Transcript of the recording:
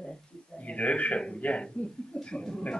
Idősebb, ugye?